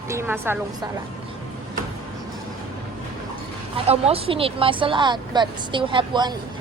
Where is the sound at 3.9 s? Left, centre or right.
Centre.